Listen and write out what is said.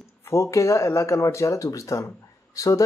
4Kగా ఎలా కన్వర్ట్ చేయాలో చూపిస్తాను. సో.